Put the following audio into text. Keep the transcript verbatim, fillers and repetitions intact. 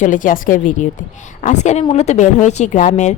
চলেছি আজকের ভিডিওতে। আজকে আমি মূলত বের হয়েছি গ্রামের।